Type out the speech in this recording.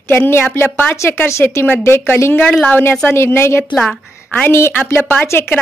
त्यांनी आपल्या 5 एकर शेतीमध्ये कलिंगड लावण्याचा निर्णय घेतला आणि आपल्या 5 एकर.